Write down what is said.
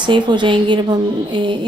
Safe हो जाएंगी जब हम।